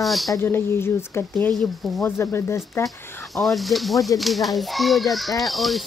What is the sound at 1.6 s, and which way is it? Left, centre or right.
Speech, centre.